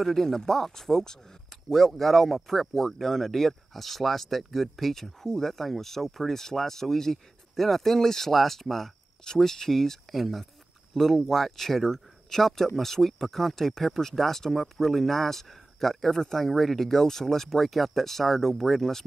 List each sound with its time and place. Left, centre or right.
0.0 s speech: centre